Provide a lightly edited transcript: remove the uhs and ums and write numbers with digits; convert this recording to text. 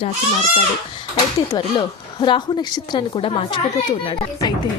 రాశి మారుతాడు. అయితే త్వరలో రాహు నక్షత్రాన్ని కూడా మార్చుకోబోతూ ఉన్నాడు. అయితే.